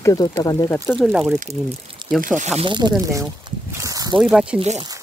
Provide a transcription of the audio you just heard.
껴뒀다가 내가 뜯으려고 그랬더니 염소가 다 먹어버렸네요. 머위밭인데.